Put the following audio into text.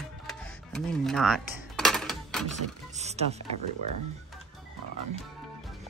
Let me not. There's like stuff everywhere. Hold on.